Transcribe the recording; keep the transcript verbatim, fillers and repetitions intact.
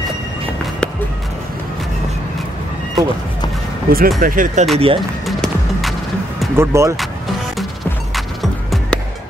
होगा उसमें प्रेशर इतना दे दिया है। Good ball.